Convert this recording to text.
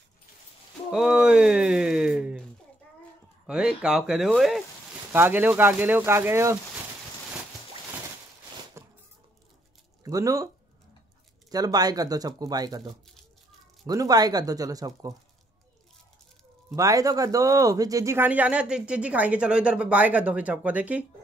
ओए ओए का करे ओए, कहाँ गेले हो, कहाँ गेले हो, कहाँ गए हो? गुन्नू चलो बाय कर दो सबको, बाय कर दो गुन्नू, बाय कर दो, चलो सबको बाय तो कर दो, फिर चीजी खाने जाना है, चीजी खाएंगे। चलो इधर बाय कर दो फिर सबको। देखी।